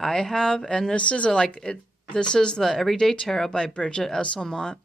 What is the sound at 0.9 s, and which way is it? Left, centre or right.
Speech, left.